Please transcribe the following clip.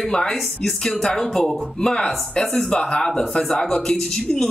Mais e esquentar um pouco. Mas essa esbarrada faz a água quente diminuir.